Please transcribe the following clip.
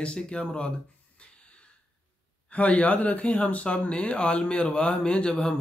इससे क्या मुराद है? हाँ, याद रखें, हम सब ने आलम अरवाह में जब हम।